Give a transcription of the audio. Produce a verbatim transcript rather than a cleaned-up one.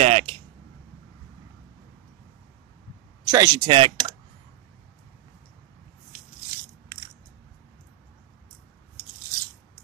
Tech. Treasure Tech.